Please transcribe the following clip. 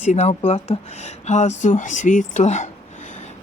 На оплату газу, світла.